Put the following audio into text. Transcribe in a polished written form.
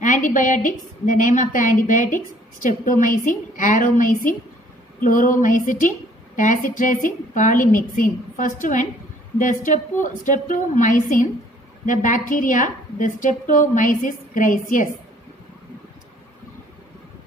Antibiotics, the name of the antibiotics: streptomycin, aureomycin, chloromycetin, bacitracin, polymyxin. First one, the streptomycin, the bacteria, the Streptomyces griseus.